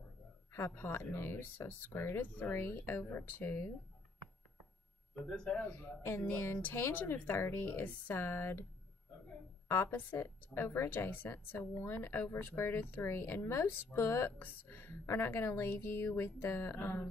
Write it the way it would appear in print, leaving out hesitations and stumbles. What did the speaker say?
hypotenuse, so square root of 3 over 2. And then tangent of 30 is side opposite over adjacent, so 1 over square root of 3. And most books are not going to leave you with the